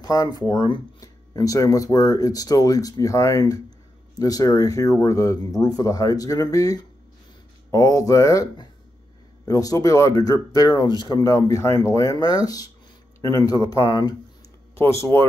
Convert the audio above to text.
Pond for him. And same with where it still leaks behind this area here where the roof of the hide's going to be. All that, it'll still be allowed to drip there. It'll just come down behind the landmass and into the pond. Plus the water.